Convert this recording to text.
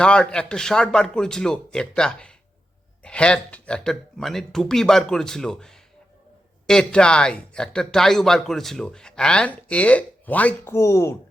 একটা শার্ট বার করেছিল, একটা হ্যাট, একটা মানে টুপি বার করেছিল, এ টাই, একটা টাইও বার করেছিল, and a white coat.